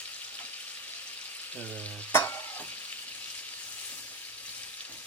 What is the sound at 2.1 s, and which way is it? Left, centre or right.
Stir, left.